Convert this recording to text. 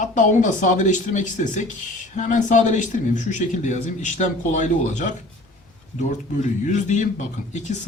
Hatta onu da sadeleştirmek istesek hemen sadeleştirmeyeyim. Şu şekilde yazayım. İşlem kolaylığı olacak. 4 bölü 100 diyeyim. Bakın 2.